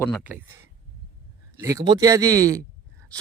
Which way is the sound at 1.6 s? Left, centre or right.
Centre.